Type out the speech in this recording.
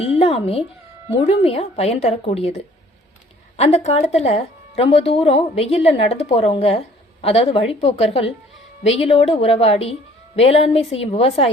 எல்லாமே முழுமையாக பயன் தரக்கூடியது. அந்த காலத்தில் ரொம்ப தூரம் வெயிலில் நடந்து போகிறவங்க, அதாவது வழிப்போக்கர்கள், வெயிலோடு உறவாடி வேளாண்மை செய்யும் விவசாயி.